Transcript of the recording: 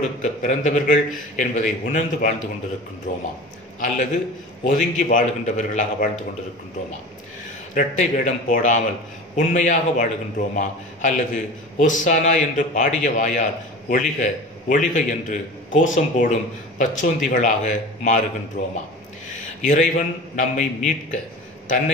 கொடுக்க பிறந்தவர்கள் என்பதை உணர்ந்து வாழ்ந்து கொண்டிருக்கின்றோமா, அல்லது ஒதுங்கி வாழுகின்றவர்களாக வாழ்ந்து கொண்டிருக்கின்றோமா? இரட்டை வேடம் போடாமல் உண்மையாக வாழுகின்றோமா, அல்லது ஒஸ்ஸானா என்று பாடிய வாயால் ஒழிக ஒழிக என்று கோஷம் போடும் பச்சோந்திகளாக மாறுகின்றோமா? இறைவன் நம்மை மீட்க தன்னை